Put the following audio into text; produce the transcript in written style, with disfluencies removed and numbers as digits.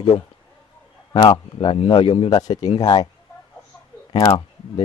Dung, thấy không? Là những nội dung chúng ta sẽ triển khai, thấy không?